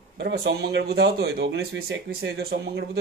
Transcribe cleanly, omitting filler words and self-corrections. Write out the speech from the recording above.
બરાબર? સોમ, મંગળ, બુધ આવતો હોય તો 19, 20, 21 જો સોમ, મંગળ, બુધ.